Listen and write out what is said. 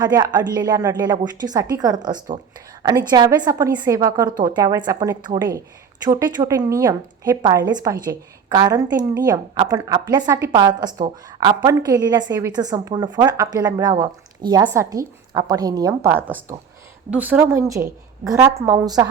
एखाद्या अडलेल्या नडलेल्या गोष्टीसाठी करत असतो. आणि ज्यावेळेस आपण ही सेवा करतो त्यावेळेस आपण एक थोडे छोटे छोटे नियम हे पाळलेच पाहिजे, कारण ते नियम आपण आपल्यासाठी पाळत असतो. आपण केलेल्या सेवेचं संपूर्ण फळ आपल्याला मिळावं यासाठी आपण हे नियम पाळत असतो. दुसरं म्हणजे घरात मांसाहार.